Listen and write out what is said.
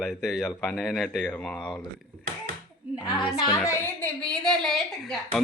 అయితే ఇవాళ పని అయినట్టే ఇక మా వాళ్ళది. నాదయ్యింది, మీదే లేట్గా.